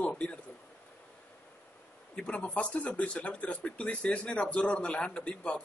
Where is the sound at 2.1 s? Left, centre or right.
Centre.